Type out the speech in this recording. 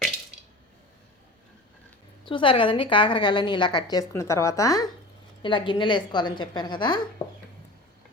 చూసారు కదండి, కాకరకాయలని ఇలా కట్ చేసుకున్న తర్వాత ఇలా గిన్నెలు వేసుకోవాలని చెప్పాను కదా.